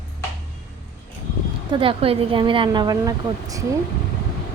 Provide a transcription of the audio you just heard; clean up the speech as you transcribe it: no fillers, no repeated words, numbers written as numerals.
তো দেখো এদিকে আমি রান্না বান্না করছি।